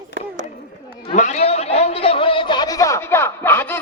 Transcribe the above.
মারিয়াম কোন দিকে ঘুরে গেছে? আজিজা।